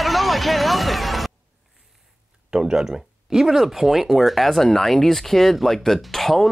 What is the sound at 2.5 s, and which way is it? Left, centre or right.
Speech, centre.